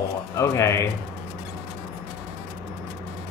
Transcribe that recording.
Okay.